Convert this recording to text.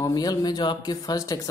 Polynomial में जो आपकी फर्स्ट।